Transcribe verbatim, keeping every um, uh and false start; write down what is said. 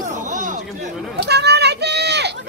움직임 보면은.